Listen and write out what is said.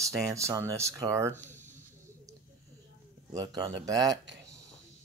Stance on this card. Look on the back.